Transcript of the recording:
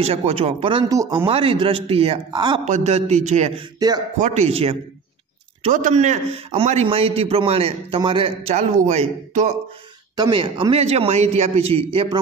શકો છો, પરંતુ અમારી દ્રષ્ટિએ આ પદ્ધતિ છે તે ખોટી છે. જો તમને અમારી માહિતી પ્રમાણે તમારે ચાલવું હોય તો તમે અમે જે માહિતી આપી છે એ પ્રમાણે.